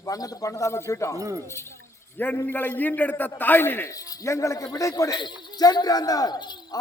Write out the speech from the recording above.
பண்ணது பண்ணதாம கேட்டோம். எங்களை ஈண்டெடுத்த தாய் நீ எங்களுக்கு விடை கொடு. சென்று அந்த.